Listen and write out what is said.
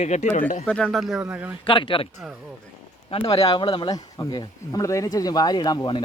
കെട്ടിയിട്ടുണ്ട്. ഇപ്പം രണ്ടല്ലേ വന്നേക്കണേ? കറക്റ്റ്. രണ്ട് വരയാകുമ്പോൾ നമ്മൾ ഓക്കെ, നമ്മൾ തേനീച്ച വാരി ഇടാൻ പോവാണ്.